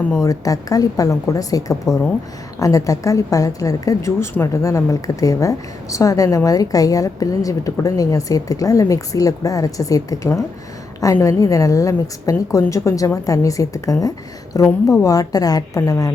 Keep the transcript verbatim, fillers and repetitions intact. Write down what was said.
நம்ம ஒரு தக்காளி பழம் கூட சேர்க்க போகிறோம். அந்த தக்காளி பழத்தில் இருக்க ஜூஸ் மட்டும்தான் நம்மளுக்கு தேவை. ஸோ அதை இந்த மாதிரி கையால் பிழிஞ்சு விட்டு கூட நீங்கள் சேர்த்துக்கலாம், இல்லை மிக்சியில் கூட அரைச்சி சேர்த்துக்கலாம். அண்ட் வந்து இதை நல்லா மிக்ஸ் பண்ணி கொஞ்சம் கொஞ்சமாக தண்ணி சேர்த்துக்கோங்க. ரொம்ப வாட்டர் ஆட் பண்ண வேணாம்.